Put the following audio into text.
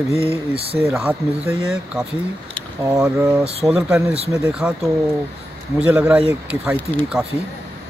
भी इससे राहत मिल रही है काफ़ी। और सोलर पैनल इसमें देखा तो मुझे लग रहा है ये किफ़ायती भी काफ़ी।